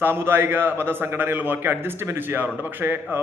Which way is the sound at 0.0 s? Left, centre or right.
Right.